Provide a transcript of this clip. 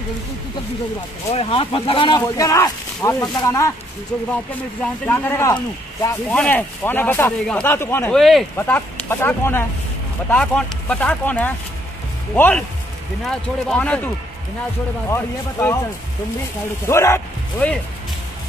तू चल पीछे की बात कर। ओए हाथ मत लगाना, बोल दिया ना, हाथ मत लगाना। पीछे की बात कर, मैं जानते क्या करेगा? क्या कौन है? कौन है बता, बता तू कौन है? ओए बता, बता कौन है? बता कौन, बता कौन है? बोल। बिना छोड़े बात कौन है तू? बिना छोड़े बात। और ये बताओ तुम भी दूर हट। ओए।